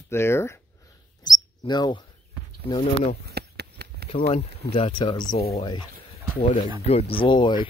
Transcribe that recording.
There. No. No, no, no. Come on. That's our boy. What a good boy.